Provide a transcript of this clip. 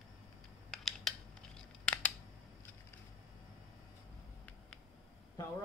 Power.